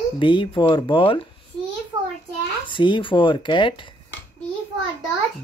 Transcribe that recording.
B for ball. C for cat. C for cat. D for dog.